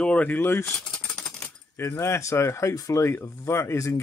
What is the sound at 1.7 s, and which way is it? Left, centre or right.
Speech, left.